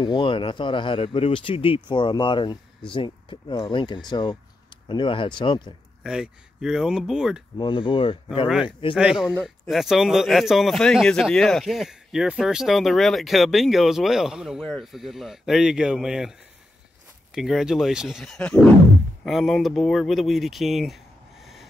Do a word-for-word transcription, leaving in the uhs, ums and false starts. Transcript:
One. I thought I had it, but it was too deep for a modern zinc uh, Lincoln, so I knew I had something. Hey, you're on the board. I'm on the board. All right. hey, Isn't that on the? That's on the. That's on the thing, isn't it? Yeah. Okay. You're first on the Relic Bingo as well. I'm gonna wear it for good luck. There you go, man. Congratulations. I'm on the board with a Weedy King.